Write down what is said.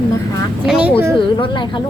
นะคะ ที่น้องหมูถือรสอะไรคะลูก